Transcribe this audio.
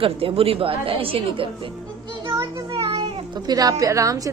करते हैं, बुरी बात है, ऐसे नहीं करते। तो फिर आप आराम से।